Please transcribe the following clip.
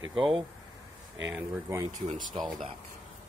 To go, and we're going to install that.